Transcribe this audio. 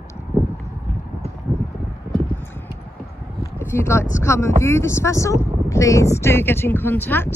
If you'd like to come and view this vessel, please do get in contact.